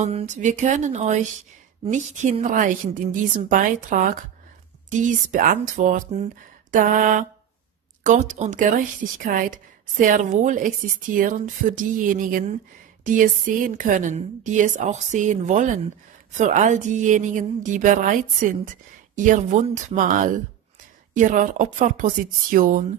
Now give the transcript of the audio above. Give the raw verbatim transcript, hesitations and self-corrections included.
Und wir können euch nicht hinreichend in diesem Beitrag dies beantworten, da Gott und Gerechtigkeit sehr wohl existieren für diejenigen, die es sehen können, die es auch sehen wollen, für all diejenigen, die bereit sind, ihr Wundmal ihrer Opferposition.